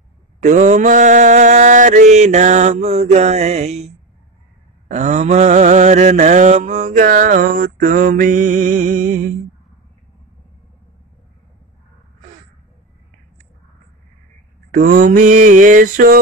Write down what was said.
তোমারই নাম গাই, আমার নাম গাও তুমি। তুমি এসো।